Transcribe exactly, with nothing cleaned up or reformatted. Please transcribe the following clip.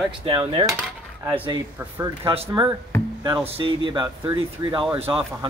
Down there as a preferred customer. That'll save you about thirty-three dollars off a hundred.